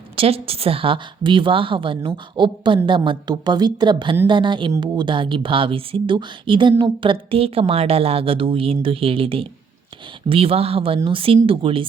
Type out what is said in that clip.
Church ಸಹ ವಿವಾಹವನ್ನು ಒಪ್ಪಂದ ಮತ್ತು ಪವಿತ್ರ ಬಂಧನ ಎಂಬುದಾಗಿ ಭಾವಿಸಿದ್ದು, ಇದನ್ನು ಪ್ರತ್ಯೇಕ ಮಾಡಲಾಗದು ಎಂದು ಹೇಳಿದೆ. ವಿವಾಹವನ್ನು ಸಿಂಧುಗೊಳಿಸುವ.